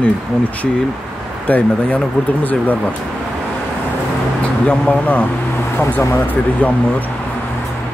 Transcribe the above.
Il, 12 il dəymədən, yəni vurduğumuz evlər var. Yanmağına tam zəmanət verir, yanmır.